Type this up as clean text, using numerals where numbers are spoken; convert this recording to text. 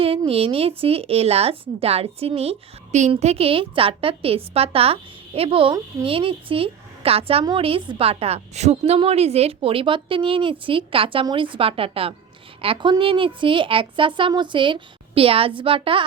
নিয়ে নিয়েছি এলাচ, দারচিনি, 3 থেকে 4টা তেজপাতা এবং নিয়ে নিচ্ছি কাঁচামরিচ বাটা। শুকনো মরিচের পরিবর্তে নিয়ে নিচ্ছি কাঁচামরিচ বাটাটা। এখন নিয়ে নিচ্ছি 1 চা চামচের পেঁয়াজ বাটা।